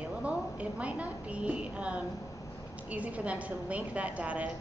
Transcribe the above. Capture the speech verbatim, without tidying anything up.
Available, it might not be um, easy for them to link that data.